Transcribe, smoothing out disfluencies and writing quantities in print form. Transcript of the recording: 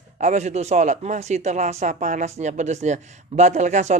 Habis itu sholat masih terasa panasnya, pedasnya. Batalkah sholat?